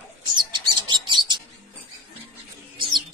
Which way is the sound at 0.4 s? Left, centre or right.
Centre.